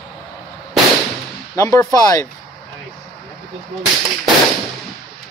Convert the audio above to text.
Number 5. Nice. You have to go slowly.